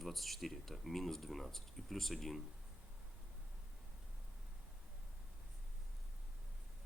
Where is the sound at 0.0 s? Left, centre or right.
Centre.